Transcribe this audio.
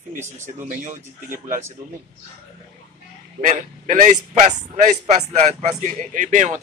Konfime si l Sendomeng, yo di l te gen pou l al Sendomeng. Men nan espas la, paske e benyen.